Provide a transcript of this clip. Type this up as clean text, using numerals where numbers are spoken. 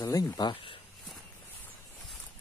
Lá embaixo.